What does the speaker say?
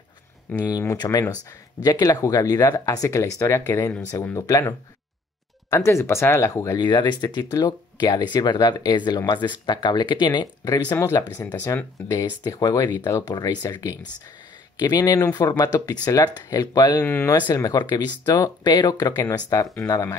ni mucho menos, ya que la jugabilidad hace que la historia quede en un segundo plano. Antes de pasar a la jugabilidad de este título, que a decir verdad es de lo más destacable que tiene, revisemos la presentación de este juego editado por Razer Games, que viene en un formato pixel art, el cual no es el mejor que he visto, pero creo que no está nada mal.